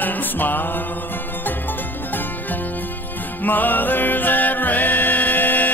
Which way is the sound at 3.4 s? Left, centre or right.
Left.